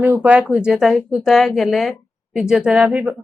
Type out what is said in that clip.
আমি উপায় খুঁজে থাকি কোথায় গেলে ফিজিওথেরাপি।